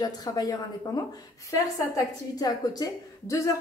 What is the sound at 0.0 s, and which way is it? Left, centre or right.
Speech, left.